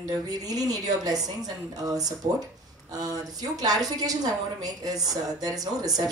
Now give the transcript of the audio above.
We really need your blessings and support. The few clarifications I want to make is there is no reception.